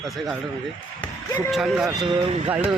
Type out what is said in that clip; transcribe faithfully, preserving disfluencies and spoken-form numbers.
कसं गार्डन आहे, खूप छान गा- सगळं गार्डन.